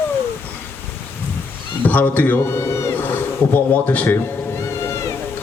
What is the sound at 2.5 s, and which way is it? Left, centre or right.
Cat, left.